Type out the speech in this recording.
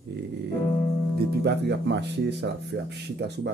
E depi batri ap mache, sa l ap fè ap chita sou batri.